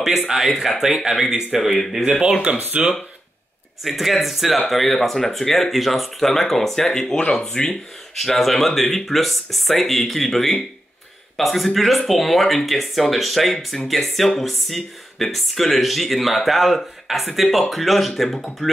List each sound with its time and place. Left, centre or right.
0.5 s speech: centre
2.0 s speech: right
2.5 s speech: right
3.8 s speech: centre
8.2 s speech: centre